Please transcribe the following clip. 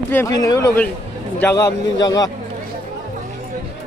PMP ni lo janga, janga.